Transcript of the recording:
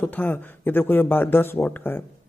तो था, ये देखो ये 10 वॉट का है।